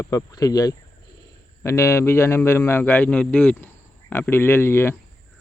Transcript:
થઈ જાય. અને બીજા નંબરમાં ગાયનું દૂધ આપણે લઈ લઈએ.